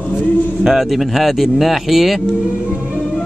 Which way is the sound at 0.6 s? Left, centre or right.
Centre.